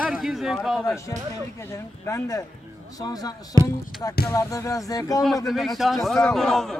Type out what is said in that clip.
Herkes zevk aldı. Arkadaşlar tebrik ederim. Ben de son dakikalarda biraz zevk almadım ben açıkçası. Şanssızlıklar oldu.